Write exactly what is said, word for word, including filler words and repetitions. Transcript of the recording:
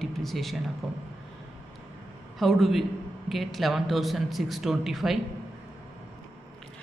Depreciation account. How do we get eleven thousand six hundred twenty-five?